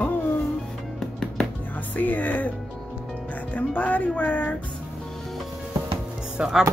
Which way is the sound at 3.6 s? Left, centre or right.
Left.